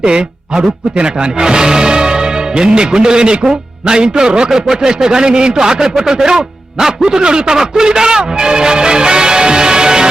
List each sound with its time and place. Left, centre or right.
0.0 s a man's voice: right